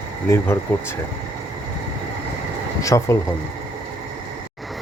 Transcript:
নির্ভর করছে। সফল হন।